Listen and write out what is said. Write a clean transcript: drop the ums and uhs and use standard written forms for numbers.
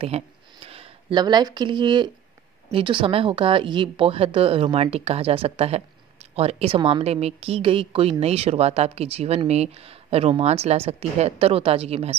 हैं। Love life के लिए ये जो समय होगा ये बहुत रोमांटिक कहा जा सकता है और इस मामले में की गई कोई नई शुरुआत आपके जीवन में रोमांच ला सकती है, तरोताजगी महसूस।